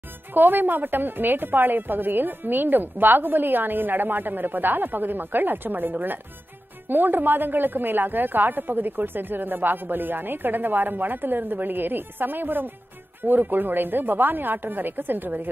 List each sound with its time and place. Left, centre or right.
0.3 s a woman's voice: right